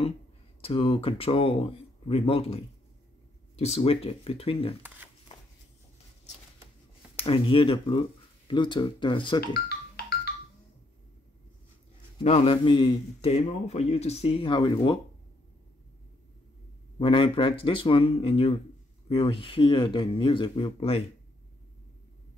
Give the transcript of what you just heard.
To control remotely, to switch it between them. And here the Bluetooth circuit. Now let me demo for you to see how it works. When I press this one, and you will hear the music will play.